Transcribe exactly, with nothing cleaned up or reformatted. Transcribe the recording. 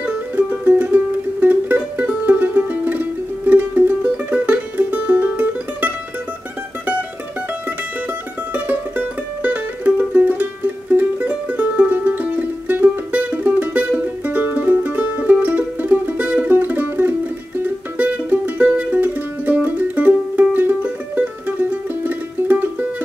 (no speech)